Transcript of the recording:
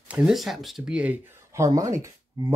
And this happens to be a Harmonic